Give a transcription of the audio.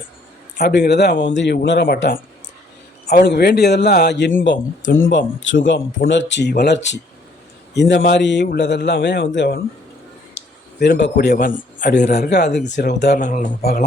அப்படிங்கிறத அவன் வந்து உணர மாட்டான். அவனுக்கு வேண்டியதெல்லாம் இன்பம், துன்பம், சுகம், புணர்ச்சி, வளர்ச்சி, இந்த மாதிரி உள்ளதெல்லாமே வந்து அவன் விரும்பக்கூடியவன் அப்படிங்கிறாருக்கு. அதுக்கு சில உதாரணங்கள் நம்ம பார்க்கலாம்.